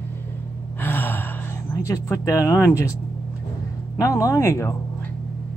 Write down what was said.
And I just put that on just not long ago.